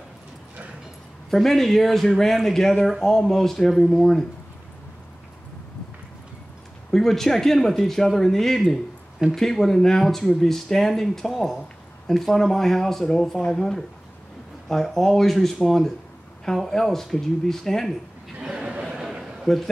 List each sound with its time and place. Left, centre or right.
1.3 s speech: centre
6.9 s speech: centre
18.6 s a sound: centre
19.4 s a man's voice: centre